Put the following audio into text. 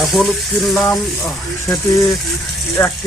হলুদ কিনলাম, সেটি 1